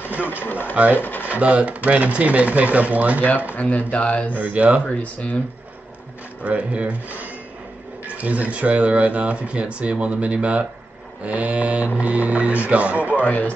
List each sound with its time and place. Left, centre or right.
0.1 s speech: left
1.2 s speech: right
3.5 s speech: left
4.4 s speech: right
4.8 s speech: left
6.4 s speech: right
13.1 s speech: left